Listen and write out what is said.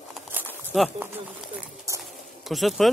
Көрсөтүп коелу.